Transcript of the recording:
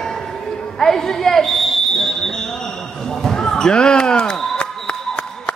Allez Juliette. Bien.